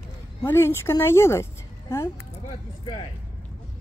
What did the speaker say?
Маленечко наелась, а? Давай, отпускай.